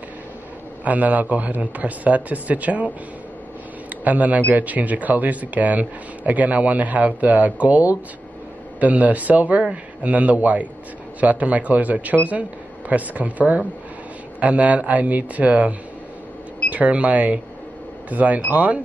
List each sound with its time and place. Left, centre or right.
0.8 s speech: right
4.0 s speech: right
16.7 s speech: right